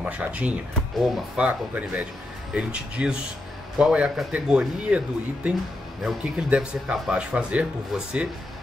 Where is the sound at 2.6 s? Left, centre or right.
Right.